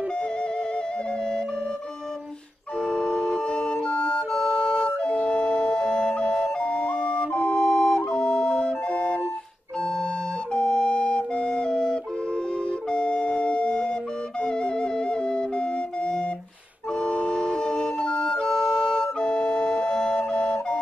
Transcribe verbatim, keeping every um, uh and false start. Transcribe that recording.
(no speech)